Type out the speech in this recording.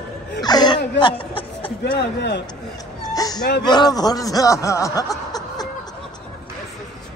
بیا، بیا، بیا، بیا۔ برو برزا۔